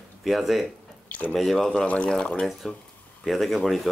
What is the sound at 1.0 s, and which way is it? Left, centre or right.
Drip, left.